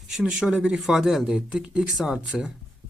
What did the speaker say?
Şimdi şöyle bir ifade elde ettik. X artı